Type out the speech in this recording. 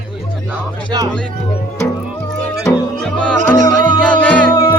ચપા હાથ ભાજી ગયા છે.